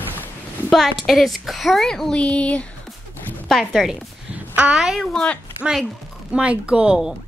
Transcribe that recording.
But it is currently 5:30. I want my goal.